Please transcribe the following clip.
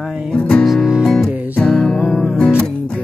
'Cause I'm wondering.